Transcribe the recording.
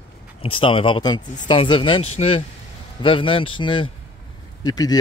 Stan, a potem stan zewnętrzny, wewnętrzny i PDI.